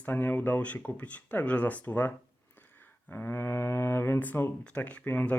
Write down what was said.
Stanie udało się kupić także za stówę. Więc no, w takich pieniądzach.